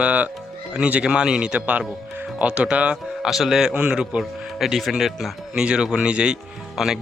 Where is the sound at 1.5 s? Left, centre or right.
Right.